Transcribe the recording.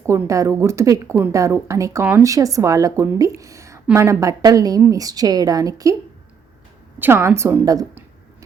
గుర్తుపెట్టుకుంటారు అనే కాన్షియస్ వాళ్ళకుండి మన బట్టల్ని మిస్ చేయడానికి ఛాన్స్ ఉండదు.